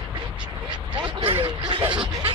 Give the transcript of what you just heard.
Eccolo!